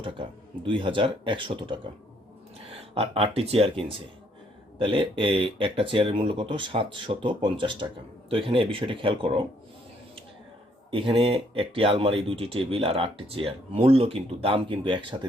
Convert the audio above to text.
টাকা? 2100 টাকা। আর 8টি চেয়ার কিনছে, তাহলে এই একটা চেয়ারের মূল্য কত? 750 টাকা। তো এখানে এই বিষয়টা খেয়াল করো, এখানে একটি আলমারি, দুইটি টেবিল আর 8টি চেয়ার, মূল্য কিন্তু, দাম কিন্তু একসাথে।